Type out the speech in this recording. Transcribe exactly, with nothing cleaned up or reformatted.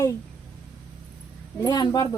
ಲೇ ಅನ್ಬಾರ್ದು.